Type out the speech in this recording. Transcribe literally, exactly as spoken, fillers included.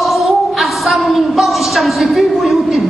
Ahsanu min daw'i syamsi fi buyutin.